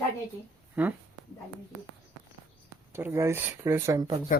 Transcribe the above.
धान्याची. हं? धान्याची. तर गाईस, इकडे स्वयंपाक झाला.